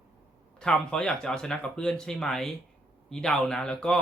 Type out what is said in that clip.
ทำเพราะอยากจะเอาชนะกับเพื่อนใช่ไหม นี่เดานะ แล้วก็